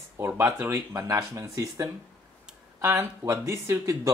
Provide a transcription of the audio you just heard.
or Battery Management System. And what this circuit